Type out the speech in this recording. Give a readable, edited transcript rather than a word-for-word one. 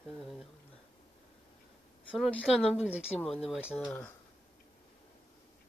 その時間のんびりできるもんね、またな。